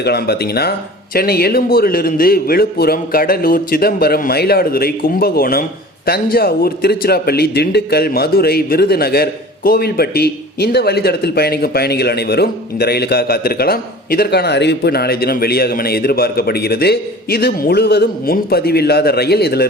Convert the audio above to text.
பார்த்தீங்கன்னா சென்னை எழும்பூரிலிருந்து விழுப்புரம், கடலூர், சிதம்பரம், மயிலாடுதுறை, கும்பகோணம், தஞ்சாவூர், திருச்சிராப்பள்ளி, திண்டுக்கல், மதுரை, விருதுநகர், கோவில்பட்டி இந்த வழித்தடத்தில் பயணிக்கும் பயணிகள் அனைவரும் இந்த ரயிலுக்காக காத்திருக்கலாம். இதற்கான அறிவிப்பு நாளை தினம் வெளியாகும் என எதிர்பார்க்கப்படுகிறது. இது முழுவதும் முன்பதிவில்லாத ரயில். இதில்